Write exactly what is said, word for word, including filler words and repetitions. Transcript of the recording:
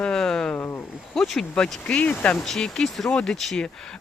Хочуть батьки там чи якісь родичі.